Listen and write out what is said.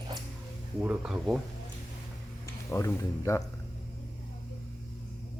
우럭하고 얼음도입니다.